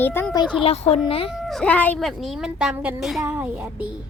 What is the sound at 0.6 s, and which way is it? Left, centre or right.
Speech, left.